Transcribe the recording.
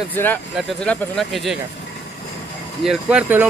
La tercera persona que llega. Y el cuarto es lo